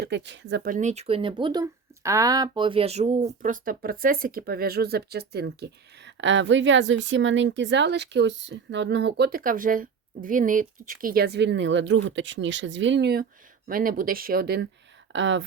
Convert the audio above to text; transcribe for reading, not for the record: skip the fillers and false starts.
Запальничкою не буду, а пов'яжу просто процесики, пов'яжу запчастинки. Вив'язую всі маленькі залишки, ось на одного котика вже дві ниточки я звільнила, другу точніше звільнюю. У мене буде ще один.